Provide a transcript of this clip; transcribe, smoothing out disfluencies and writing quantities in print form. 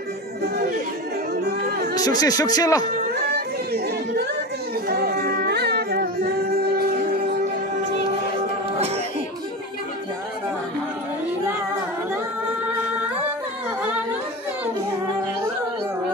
सुक्सी, सुक्सी ल।